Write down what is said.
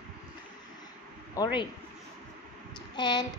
Alright, and